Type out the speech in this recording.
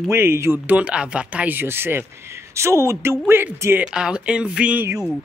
Way you don't advertise yourself. So the way they are envying you.